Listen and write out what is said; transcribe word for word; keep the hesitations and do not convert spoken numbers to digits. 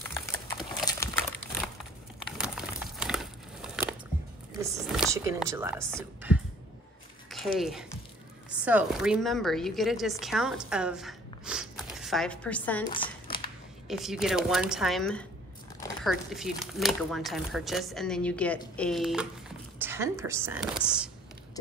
This is the chicken enchilada soup. Okay, so remember, you get a discount of five percent if you get a one-time, per, if you make a one-time purchase, and then you get a ten percent.